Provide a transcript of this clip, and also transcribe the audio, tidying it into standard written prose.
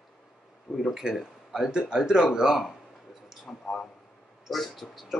또 이렇게 알더라고요. 그래서 참, 아, 쩔.